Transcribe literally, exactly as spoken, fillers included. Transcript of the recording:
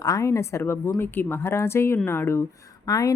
ఆయన సర్వభూమికి మహారాజై ఉన్నాడు. ఆయన.